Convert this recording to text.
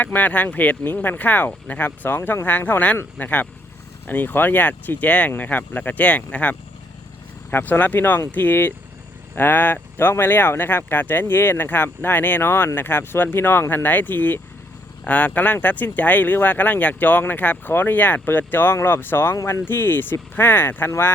กมาทางเพจหมิงพันข้าวนะครับสองช่องทางเท่านั้นนะครับ อันนี้ขออนุญาตชี้แจงนะครับ แล้วก็แจ้งนะครับ ครับสำหรับพี่น้องที่ จองไปแล้วนะครับกาแจนเย็นนะครับได้แน่นอนนะครับ ส่วนพี่น้องท่านใดที่ กำลังตัดสินใจหรือว่ากำลังอยากจองนะครับ ขออนุญาตเปิดจองรอบ 2 วันที่ 15 ธันวา